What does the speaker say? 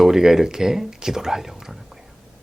우리가 이렇게 기도를 하려고 그러는 거예요.